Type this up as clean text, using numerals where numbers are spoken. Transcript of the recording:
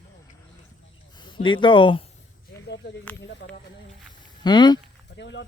Dito oh. Hmm?